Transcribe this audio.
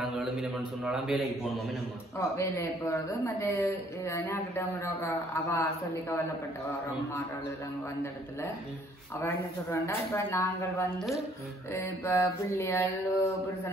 நாங்கள் எழும்பினோம்னு சொன்னாலும் வேலைக்கு போகணுமாமே நம்ம. ஓ, வேலையை போகிறது. மற்ற எனக்கிட்ட அவ சொல்லி கவலைப்பட்டவ அம்மா வந்த இடத்துல அவ என்ன சொல்றாண்டா, இப்போ நாங்கள் வந்து இப்போ பிள்ளைகள் புருஷன்.